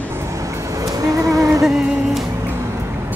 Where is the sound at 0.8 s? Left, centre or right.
Right.